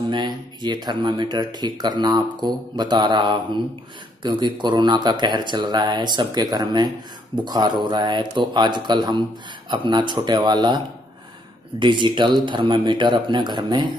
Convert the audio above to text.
मैं ये थर्मामीटर ठीक करना आपको बता रहा हूँ, क्योंकि कोरोना का कहर चल रहा है, सबके घर में बुखार हो रहा है। तो आजकल हम अपना छोटे वाला डिजिटल थर्मामीटर अपने घर में।